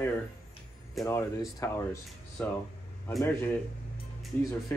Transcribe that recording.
Higher than all of these towers. So I measured it. These are